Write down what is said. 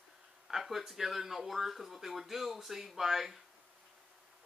I put together in the order, because what they would do, say you buy